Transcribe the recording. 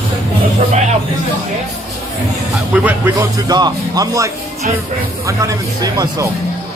We got too dark. I'm like too, I can't even see myself.